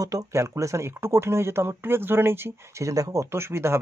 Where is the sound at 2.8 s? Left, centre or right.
Right.